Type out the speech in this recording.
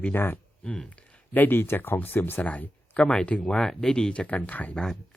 วินาศ ได้ดีจากของเสื่อมสลาย ก็หมายถึงว่าได้ดีจากการขายบ้าน